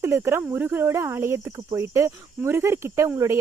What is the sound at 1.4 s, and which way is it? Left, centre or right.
Speech, right.